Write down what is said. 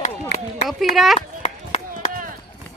Go, Peter.